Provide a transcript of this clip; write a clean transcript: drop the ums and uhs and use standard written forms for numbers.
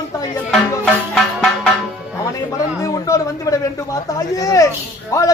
தாயே. அவனை மறந்து உன்னோடு வந்துவிட வேண்டுமா தாயே? வாழ.